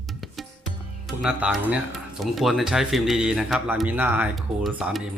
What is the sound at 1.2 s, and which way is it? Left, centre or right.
Speech, centre.